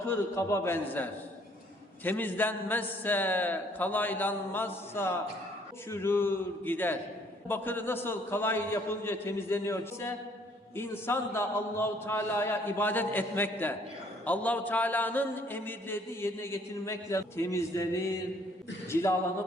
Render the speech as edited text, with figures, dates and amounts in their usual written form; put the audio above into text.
Bakır kaba benzer. Temizlenmezse, kalaylanmazsa çürür gider. Bakırı nasıl kalay yapınca temizleniyor ise insan da Allahu Teala'ya ibadet etmekle, Allahu Teala'nın emirlerini yerine getirmekle temizlenir, cilalanıp.